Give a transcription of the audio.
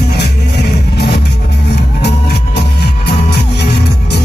(no speech)